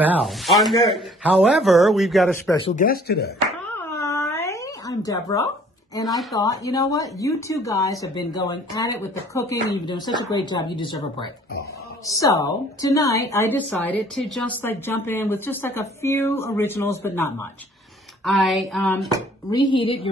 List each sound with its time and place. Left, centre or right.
0.0 s speech: centre
2.6 s speech: left
3.6 s cat: centre
5.9 s a woman's voice: centre
19.5 s a woman's voice: centre